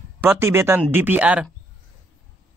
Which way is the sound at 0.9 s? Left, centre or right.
Right.